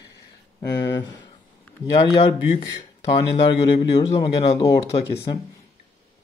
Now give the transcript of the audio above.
Yer yer büyük taneler görebiliyoruz ama genelde orta kesim.